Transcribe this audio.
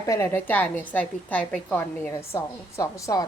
ไปเลยนะจ้าเนี่ยใส่พริกไทยไปก่อนนี่ละสองช้อน